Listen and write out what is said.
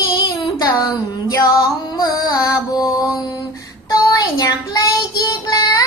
Từng giọt mưa buồn, tôi nhặt lấy chiếc lá.